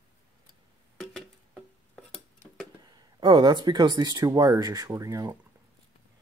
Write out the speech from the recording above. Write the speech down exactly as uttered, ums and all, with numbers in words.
Oh, that's because these two wires are shorting out.